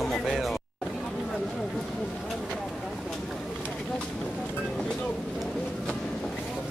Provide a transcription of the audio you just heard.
Vero.